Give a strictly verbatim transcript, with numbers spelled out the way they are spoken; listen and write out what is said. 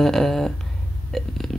Äh,